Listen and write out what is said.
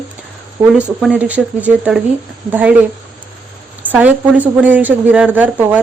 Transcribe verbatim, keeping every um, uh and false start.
Police उपनिरीक्षक विजय तडवी धायडे, सहाय्यक police उपनिरीक्षक बिरारदार पवार.